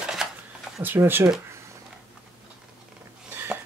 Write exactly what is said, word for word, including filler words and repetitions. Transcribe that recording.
That's pretty much it.